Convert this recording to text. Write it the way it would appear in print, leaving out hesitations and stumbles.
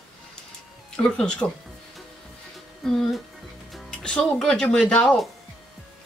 Vrhunsko. Suvo grožđe mu je dalo.